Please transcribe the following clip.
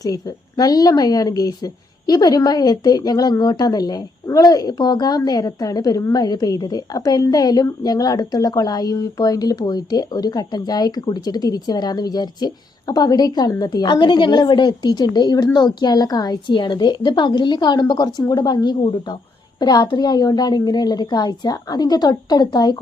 Life. നല്ല മഴയാണ് guys. ഈ പെരുമഴയത്ത് ഞങ്ങൾ എങ്ങോട്ടാന്നല്ലേ, ഞങ്ങൾ പോകാൻ നേരത്താണ് പെരുമഴ പെയ്തത്. അപ്പോൾ എന്തായാലും ഞങ്ങൾ അടുത്തുള്ള കൊളായി വ്യൂ പോയിന്റിൽ പോയിട്ട് ഒരു കട്ടൻ ചായയൊക്കെ കുടിച്ചിട്ട് തിരിച്ചു വരാമെന്ന് വിചാരിച്ച് അപ്പോൾ അവിടേക്കാണ് ഇന്നത്തെ. അങ്ങനെ ഞങ്ങൾ ഇവിടെ എത്തിയിട്ടുണ്ട്. ഇവിടെ നോക്കിയാലുള്ള കാഴ്ചയാണിത്. ഇത് പകലിൽ കാണുമ്പോൾ കുറച്ചും കൂടെ ഭംഗി കൂടുട്ടോ. ഇപ്പോൾ രാത്രി ആയതുകൊണ്ടാണ് ഇങ്ങനെയുള്ളൊരു കാഴ്ച. അതിന്റെ തൊട്ടടുത്തായി.